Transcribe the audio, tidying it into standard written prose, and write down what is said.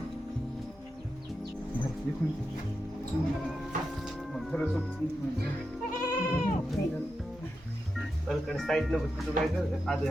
पलीकडे साईडनं तू काय कर आधी.